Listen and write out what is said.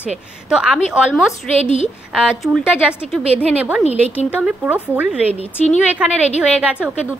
তো আমি almost ready, চুলটা জাস্ট একটু বেঁধে নেব, নিলেই কিন্তু আমি পুরো ফুল রেডি। চিনিও এখানে রেডি হয়ে গেছে, ওকে।